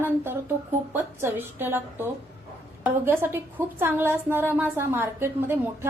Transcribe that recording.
नंतर तो खूपच चविष्ट लागतो. आरोग्यासाठी खूप चांगला असणारा मासा मार्केटमध्ये मोठ्या